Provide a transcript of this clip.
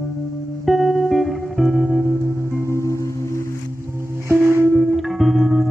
(no speech)